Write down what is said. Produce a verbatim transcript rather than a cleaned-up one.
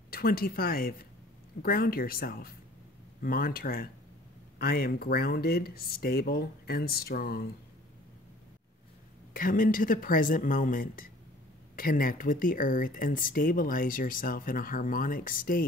twenty-five. Ground yourself. Mantra: I am grounded, stable, and strong. Come into the present moment. Connect with the earth and stabilize yourself in a harmonic state.